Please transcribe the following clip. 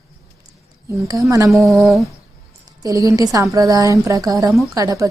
ఇంకా మనము తెలుగింటి సాంప్రదాయం ప్రకారము కడప.